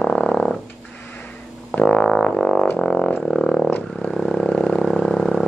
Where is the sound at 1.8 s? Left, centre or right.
Left.